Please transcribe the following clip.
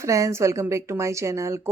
Friends, welcome back to my channel.